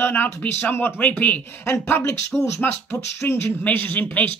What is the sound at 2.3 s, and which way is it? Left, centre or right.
Speech, centre.